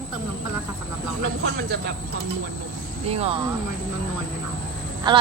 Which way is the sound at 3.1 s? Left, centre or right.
Right.